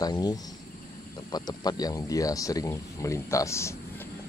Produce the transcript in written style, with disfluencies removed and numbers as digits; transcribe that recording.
Datangi tempat-tempat yang dia sering melintas.